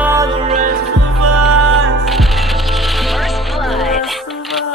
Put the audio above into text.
First blood.